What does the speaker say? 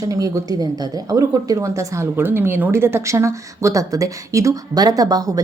ನಿಮಗೆ ಗೊತ್ತಿದೆ ಅಂತಾದರೆ ಅವರು ಕೊಟ್ಟಿರುವಂಥ ಸಾಲುಗಳು ನಿಮಗೆ ನೋಡಿದ ತಕ್ಷಣ ಗೊತ್ತಾಗ್ತದೆ ಇದು ಭರತ ಬಾಹುಬಲಿ.